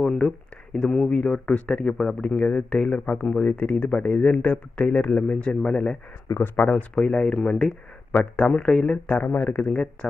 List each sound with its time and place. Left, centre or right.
0.0 s speech: centre
0.8 s speech: left
6.4 s speech: left
6.7 s speech: left
9.2 s speech: left